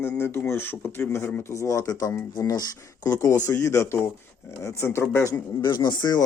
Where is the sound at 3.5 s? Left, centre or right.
Left.